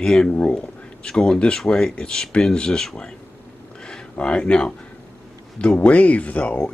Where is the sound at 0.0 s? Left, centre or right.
Centre.